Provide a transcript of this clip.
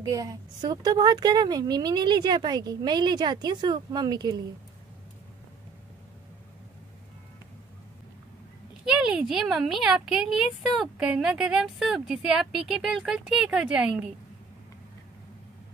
गया है। सूप तो बहुत गर्म है, मिमी नहीं ले जा पाएगी, मैं ही ले जाती हूँ सूप मम्मी के लिए। ये लीजिए मम्मी आपके लिए सूप, गर्मा गर्म सूप, जिसे आप पी के बिल्कुल ठीक हो जाएंगी।